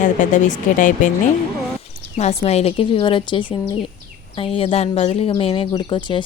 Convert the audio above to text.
అది పెద్ద బిస్కెట్ అయిపోయింది. మా స్మైల్కి ఫీవర్ వచ్చేసింది. అయ్యో, దాని బదులు ఇక మేమే గుడికి వచ్చేసాం.